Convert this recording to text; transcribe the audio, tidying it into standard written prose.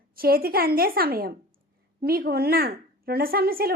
చేతికి అందే సమయం. మీకు ఉన్న రుణ సమస్యలు.